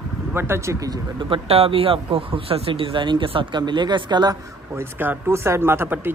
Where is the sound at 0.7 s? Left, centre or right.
Right.